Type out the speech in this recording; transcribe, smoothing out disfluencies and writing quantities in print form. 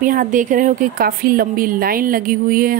यहाँ देख रहे हो कि काफ़ी लंबी लाइन लगी हुई है।